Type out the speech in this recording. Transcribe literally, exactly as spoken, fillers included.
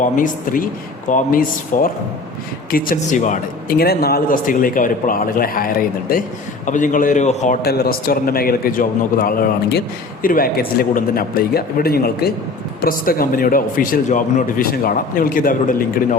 Commis three, commis four, kitchen steward, ഇങ്ങനെ നാല് തസ്തികകളിലേക്ക് അവരിപ്പോൾ ആളുകളെ ഹയർ ചെയ്യുന്നുണ്ട്. അപ്പോൾ നിങ്ങളൊരു ഹോട്ടൽ, റെസ്റ്റോറൻറ്റ് മേഖലയ്ക്ക് ജോബ് നോക്കുന്ന ആളുകളാണെങ്കിൽ ഈ ഒരു വാക്കൻസിയിലേക്ക് ഉടൻ തന്നെ അപ്ലൈ ചെയ്യുക. ഇവിടെ നിങ്ങൾക്ക് പ്രസ്തുത കമ്പനിയുടെ official job notification കാണാം. നിങ്ങൾക്കിത് അവരുടെ ലിങ്ക്ഡിൻ.